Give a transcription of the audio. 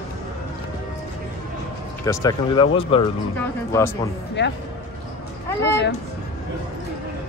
Guess technically that was better than the last one. Yeah. Hello.